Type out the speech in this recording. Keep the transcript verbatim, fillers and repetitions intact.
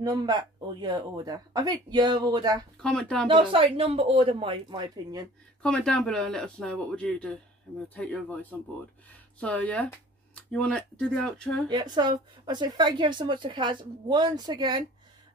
Number or year order? I think year order. No, Comment down below. Sorry, number order, my, my opinion. Comment down below and let us know what would you do, and we'll take your advice on board. So yeah, you wanna do the outro? Yeah, so I say thank you ever so much to Kaz once again.